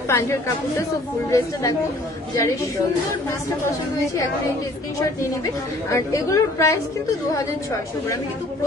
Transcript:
প্যান্টের কাপড়টা। So full ড্রেসটা দেখো, যার এই সুন্দর ড্রেসটা পছন্দ হয়েছে এখন একটা স্ক্রিনশট নিয়ে নেবে। আর এগুলোর প্রাইস কিন্তু 2600 করে। আমি কিন্তু।